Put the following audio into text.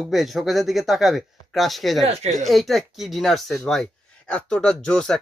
ঢুকবে, শোকেসের দিকে তাকাবে, ক্রাশ খেয়ে যাবে। এইটা কি ডিনার সেট ভাই, এতটা জোস।